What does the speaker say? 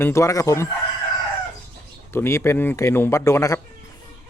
หนึ่งตัวนะครับผม ตัวนี้เป็นไก่หนุ่มวัดโดนนะครับ